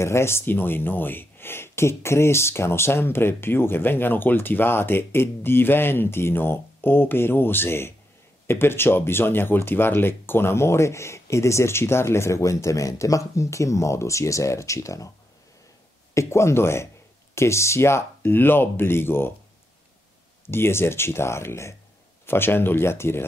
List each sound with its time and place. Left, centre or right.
0.0 s speech: left
16.2 s speech: left
20.4 s speech: left